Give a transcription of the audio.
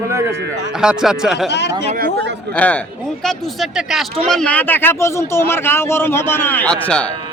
আচ্ছা আচ্ছা। বাজার দেখো, হ্যাঁ। উনকা দু চারটে কাস্টমার না দেখা পর্যন্ত আমার গাও গরম হবে না। আচ্ছা।